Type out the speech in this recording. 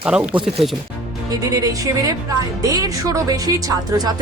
তারা উপস্থিত হয়েছিল। এদিনের এই শিবিরে প্রায় 150-রও বেশি ছাত্রছাত্রী।